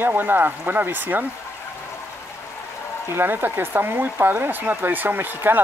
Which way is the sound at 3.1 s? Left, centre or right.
Right.